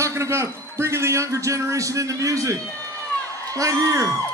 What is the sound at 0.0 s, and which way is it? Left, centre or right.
A man's voice, right.